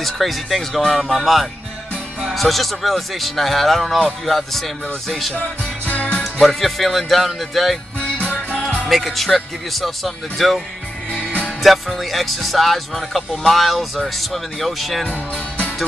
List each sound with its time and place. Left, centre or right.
0.0 s speech: centre
6.0 s music: left
6.4 s speech: centre
8.3 s music: left
8.8 s speech: centre
11.6 s speech: centre